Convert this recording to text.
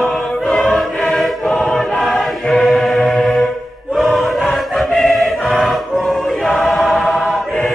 Tonetola ye, tolatami na nguya.